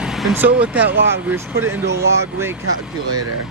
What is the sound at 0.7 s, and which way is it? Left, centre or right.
Speech, right.